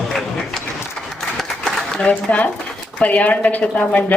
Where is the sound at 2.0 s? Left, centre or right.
Left.